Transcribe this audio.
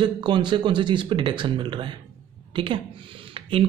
कौन से कौन से चीज़ पे डिडक्शन मिल रहा है, ठीक है।